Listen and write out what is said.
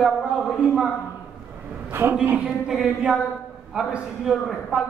De Abogados de Lima, un dirigente gremial ha recibido el respaldo.